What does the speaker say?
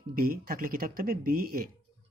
B থাকলে কি থাকতে হবে? B A.